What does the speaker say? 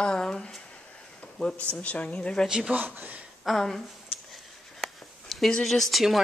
Whoops, I'm showing you the veggie bowl. These are just two more.